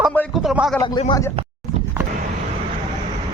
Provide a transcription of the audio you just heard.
थांबा, कुत्र मागा लागले माझ्या.